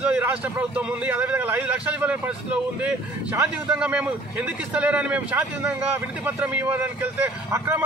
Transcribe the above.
ఈ రాష్ట్ర ప్రభుత్వం ఉంది. అదేవిధంగా 5 లక్షలు ఇవ్వలేని పరిస్థితిలో ఉంది. శాంతియుతంగా మేము ఎందుకు ఇస్తలేరని మేము శాంతియుతంగా వినతి పత్రం ఇవ్వడానికి వెళ్తే అక్రమ.